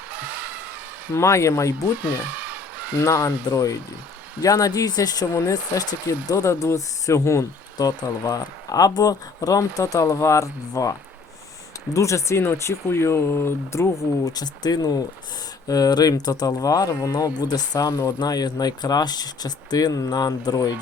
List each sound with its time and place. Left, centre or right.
1.1 s speech: left
2.0 s a sound: right
3.0 s speech: left
5.3 s speech: left
7.8 s speech: left
11.9 s speech: left
14.3 s speech: left
17.7 s speech: left
18.2 s speech: left